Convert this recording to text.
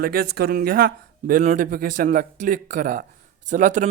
लगेच करून घ्या, बेल नोटिफिकेशनला क्लिक करा. चला तर.